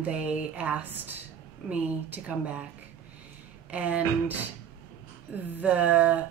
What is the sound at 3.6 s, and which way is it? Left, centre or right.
Speech, right.